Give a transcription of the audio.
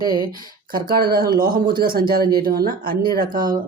అంటే కర్కాటక రాశిలో లోహమూర్తిగా సంచారం చేయడం వలన అన్ని రకాల.